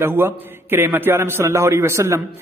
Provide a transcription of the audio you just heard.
हुआ कि रहमत आलम सल्लल्लाहु अलैहि वसल्लम।